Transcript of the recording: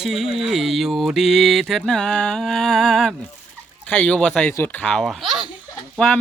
ที่อยู่ดีเถิดนา ใครอยู่บ่ใส่สุดขาวอะ ว่า